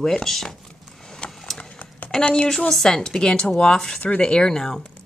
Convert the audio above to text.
Witch. An unusual scent began to waft through the air now.